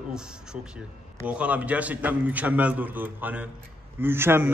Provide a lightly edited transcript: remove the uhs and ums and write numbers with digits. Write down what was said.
Uf, çok iyi. Volkan abi gerçekten mükemmel durdu. Hani mükemmel.